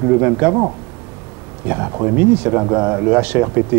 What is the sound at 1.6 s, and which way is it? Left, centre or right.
Speech, right.